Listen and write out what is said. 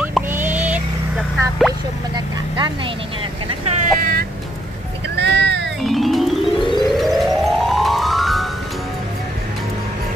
เมตรเดี๋ยวพาไปชมบรรยากาศด้านในในงานกันนะคะ ไปกันเลย